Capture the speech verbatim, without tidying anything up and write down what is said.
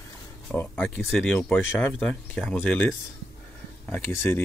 Ó, aqui seria o pós-chave, tá? Que arma os relés. Aqui seria